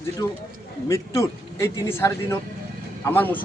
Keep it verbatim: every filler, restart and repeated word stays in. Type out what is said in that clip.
যিটো মৃত্যুত এই তিনি চাৰি দিনত আমাৰ।